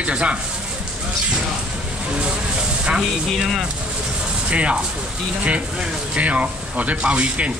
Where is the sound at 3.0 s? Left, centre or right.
Centre.